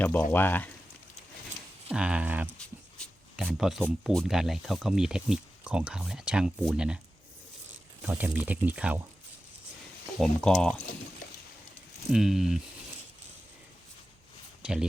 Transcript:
จะบอกว่า การผสมปูนการอะไรเขาก็มีเทคนิคของเขาแหละช่างปูนนะ เขาจะมีเทคนิคเขา ผมก็ จะเรี